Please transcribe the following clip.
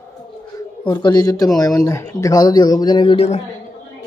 और कल ये जूते मंगाए मैंने, दिखा तो दिया होगा मुझे वीडियो में।